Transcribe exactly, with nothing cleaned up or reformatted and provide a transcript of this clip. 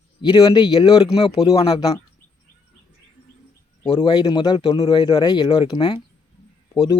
இது வந்து எல்லோருக்குமே பொதுவானது தான். ஒரு வயது முதல் தொண்ணூறு வயது வரை எல்லோருக்குமே பொது.